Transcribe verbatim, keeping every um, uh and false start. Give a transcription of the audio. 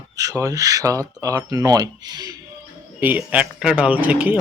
ছয় সাত আট নয়, এই একটা ডাল থেকেই।